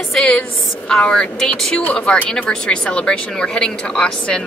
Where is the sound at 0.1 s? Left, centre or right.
Centre.